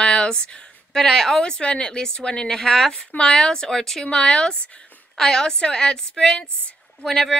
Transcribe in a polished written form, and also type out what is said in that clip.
Miles, but I always run at least 1.5 miles or 2 miles. I also add sprints whenever